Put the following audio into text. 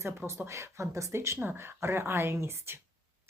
Це просто фантастична реальність.